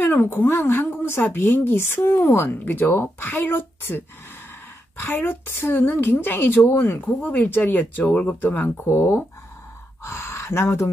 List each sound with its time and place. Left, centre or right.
0.0 s a woman's voice: left
8.8 s speech: left